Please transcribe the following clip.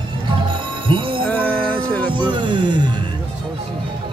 Şöyle bu.